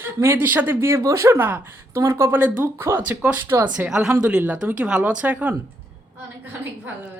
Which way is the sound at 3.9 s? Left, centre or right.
Centre.